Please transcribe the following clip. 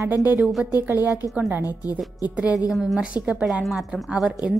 നടന്റെ രൂപത്തെ കളിയാക്കിക്കൊണ്ടാണ് എത്തിയത്. ഇത്രയധികം വിമർശിക്കപ്പെടാൻ മാത്രം അവർ എന്തു